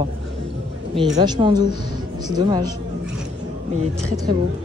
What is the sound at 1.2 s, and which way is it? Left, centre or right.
A man's voice, centre.